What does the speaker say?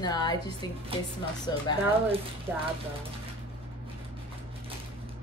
No, I just think they smell so bad. That was bad though.